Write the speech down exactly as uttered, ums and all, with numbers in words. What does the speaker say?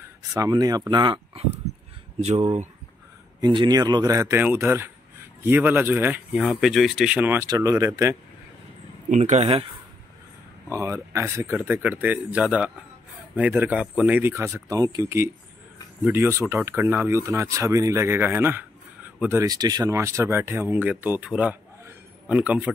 सामने अपना जो इंजीनियर लोग रहते हैं उधर, ये वाला जो है यहाँ पे जो स्टेशन मास्टर लोग रहते हैं उनका है। और ऐसे करते करते ज़्यादा मैं इधर का आपको नहीं दिखा सकता हूँ क्योंकि video shoot out करना भी उतना अच्छा भी नहीं लगेगा, है ना। उधर स्टेशन मास्टर बैठे होंगे तो थोड़ा अनकम्फर्ट।